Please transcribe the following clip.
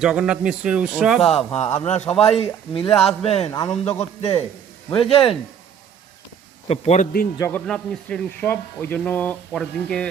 জগন্নাথ মিশ্রের উৎসব। উৎসব, হ্যাঁ, আপনারা সবাই মিলে আসবেন আনন্দ করতে, বুঝেছেন? তো পরের দিন জগন্নাথ মিশ্রের উৎসব, ওই জন্য পরের দিনকে।